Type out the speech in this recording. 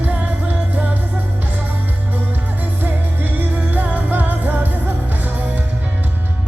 세기를 넘어서면서.